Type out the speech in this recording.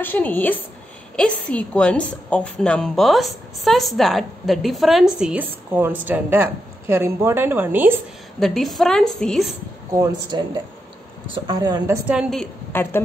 Is a sequence of numbers such that the difference is constant. Here important one is the difference is constant. So are you understand the arithmetic?